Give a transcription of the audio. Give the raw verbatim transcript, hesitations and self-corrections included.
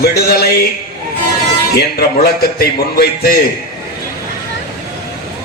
விடுதலை என்ற முழக்கத்தை முன்வைத்து.